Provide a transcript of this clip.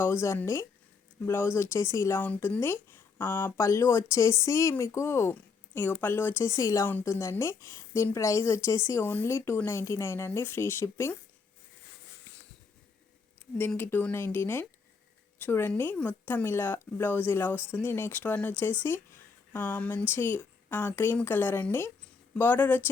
Blouse అండి. Blouse వచ్చేసి ఇలా ఉంటుంది. పళ్ళు వచ్చేసి మీకు ఇగో పళ్ళు వచ్చేసి ఇలా ఉంటుందండి. దీని ప్రైస్ వచ్చేసి ఓన్లీ 299 అండి, ఫ్రీ షిప్పింగ్. దీనికి 299. చూడండి, మొత్తం ఇలా బ్లౌజ్ ఇలా వస్తుంది. నెక్స్ట్ వన్ వచ్చేసి మంచి క్రీమ్ కలర్ అండి. బార్డర్ వచ్చి.